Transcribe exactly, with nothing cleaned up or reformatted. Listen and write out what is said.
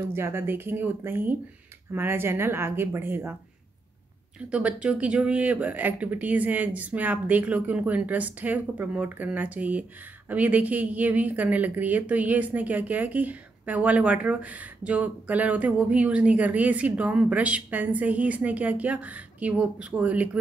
लोग ज़्यादा देखेंगे उतना ही हमारा चैनल आगे बढ़ेगा। तो बच्चों की जो भी एक्टिविटीज़ हैं जिसमें आप देख लो कि उनको इंटरेस्ट है, उसको प्रमोट करना चाहिए। अब ये देखिए ये भी करने लग रही है, तो ये इसने क्या किया है कि वो वाले वाटर जो कलर होते हैं वो भी यूज़ नहीं कर रही है, इसी Dom brush pen से ही इसने क्या किया कि वो उसको लिक्विड।